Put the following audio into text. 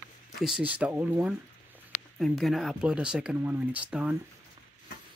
This is the old one. I'm gonna upload the second one when it's done.